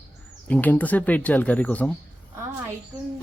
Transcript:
ఇంకెంతసేపు వెయిట్ చేయాలి కర్రీ కోసం? అవుతుంది.